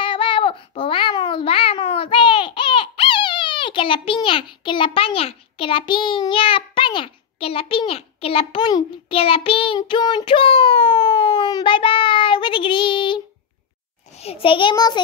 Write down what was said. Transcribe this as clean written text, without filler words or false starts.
Vamos, vamos, vamos, que la piña, que la paña, que la piña, paña, que la piña, que la puñ, que la pin, chun, chun. Bye, bye, widigri. Seguimos.